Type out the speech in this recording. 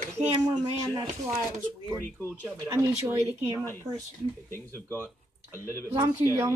Cameraman, that's why it was weird. Pretty cool chair. I'm usually the camera person. Okay, things have got a little bit I'm too young.